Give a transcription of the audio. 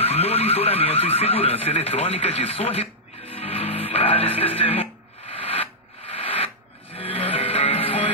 Monitoramento e segurança eletrônica de sua. Frágeis testemunhas.